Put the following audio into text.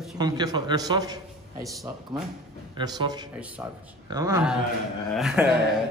Como que é? Airsoft? Airsoft, como é? Airsoft. Airsoft. É lá.